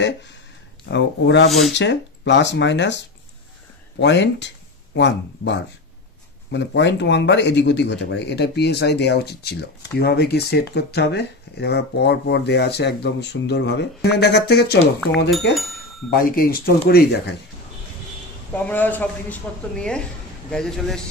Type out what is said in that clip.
ওরা বলছে ±0.1 বার, মানে 0.1 বার এদিক ওদিক হতে পারে। এটা পিএসআই দেওয়া উচিত ছিল। কীভাবে কি সেট করতে হবে এটা পর পর দেওয়া আছে একদম সুন্দরভাবে। এখানে দেখার থেকে চলো তোমাদেরকে বাইকে ইনস্টল করেই দেখাই। তো আমরা সব জিনিসপত্র নিয়ে গ্যারেজে চলে এসেছি।